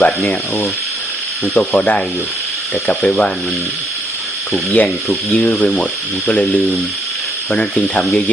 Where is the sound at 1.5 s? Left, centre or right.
Left.